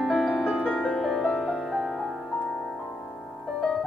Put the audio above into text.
(no speech)